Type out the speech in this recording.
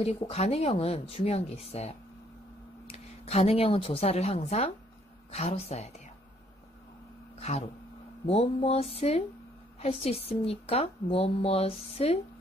그리고 가능형은 중요한 게 있어요. 가능형은 조사를 항상 가로 써야 돼요. 가로. 무엇 무엇을 할 수 있습니까? 무엇 무엇을.